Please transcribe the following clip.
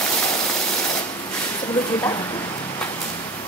10 juta?